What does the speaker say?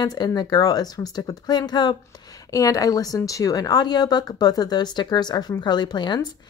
And the girl is from Stick with the Plan Co. And I listened to an audiobook. Both of those stickers are from Carlea Plans.